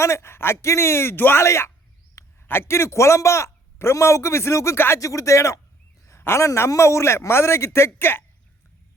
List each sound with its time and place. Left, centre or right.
0.0 s a man's voice: left
4.9 s a man's voice: left